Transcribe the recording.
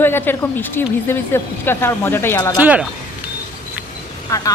হয়ে গেছে, এরকম বৃষ্টি ভিজতে ভিজতে ফুচকা খাওয়ার মজাটাই আলাদা। ঠিক আছে। আর।